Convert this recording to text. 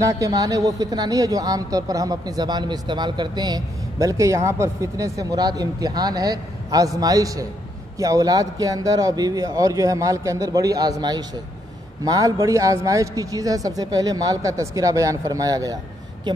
के माने वो फितना नहीं है जो आम तौर पर हम अपनी ज़बान में इस्तेमाल करते हैं, बल्कि यहाँ पर फितने से मुराद इम्तिहान है, आजमाइश है कि औलाद के अंदर और बीवी और जो है माल के अंदर बड़ी आजमाइश है। माल बड़ी आजमाइश की चीज़ है। सबसे पहले माल का तज़किरा बयान फरमाया गया कि।